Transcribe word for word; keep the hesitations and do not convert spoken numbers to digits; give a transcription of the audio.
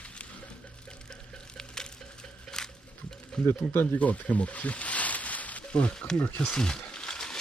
근데 뚱딴지가 어떻게 먹지? 또 큰 거 캤습니다.